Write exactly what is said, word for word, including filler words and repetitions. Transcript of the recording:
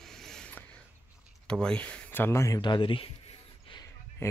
तो भाई चलना है दादरी।